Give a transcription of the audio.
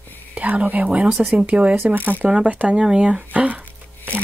Diablo, qué bueno se sintió eso y me arranqué una pestaña mía. ¡Ah! ¡Qué